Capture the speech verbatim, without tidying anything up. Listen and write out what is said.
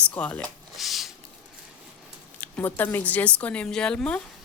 చేసుకోవాలి. మొత్తం మిక్స్ చేసుకొని ఏం చేయాలమ్మా?